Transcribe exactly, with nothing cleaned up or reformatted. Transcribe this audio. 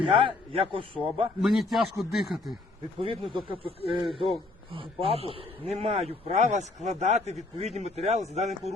Я, як особа, Мені тяжко дихати. Відповідно до К П, е, до КУпАПу, не маю права складати відповідні матеріали за даним порушенням.